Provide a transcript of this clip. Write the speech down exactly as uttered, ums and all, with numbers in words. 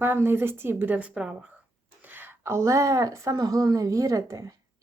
Певний застій буде в справах. Але саме головне — вірити.